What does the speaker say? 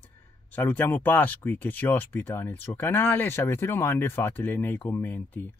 Salutiamo Pasqui che ci ospita nel suo canale, se avete domande fatele nei commenti.